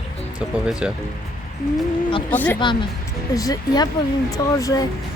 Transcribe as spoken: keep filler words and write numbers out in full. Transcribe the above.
Co powiecie? Odpoczywamy. Że ja powiem to, że